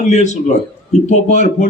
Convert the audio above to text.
சொல்றாங்க. இப்போ பாரு.